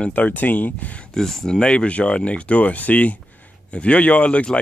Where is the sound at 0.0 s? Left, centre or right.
Left.